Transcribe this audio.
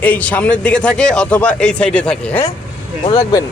এই সামনের দিকে থাকে অথবা এই সাইডে থাকে, হ্যাঁ মনে রাখবেন।